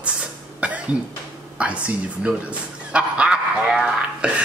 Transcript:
I see you've noticed.